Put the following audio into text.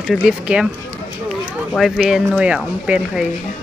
Relief camp YVA nuai a um pen kha hi.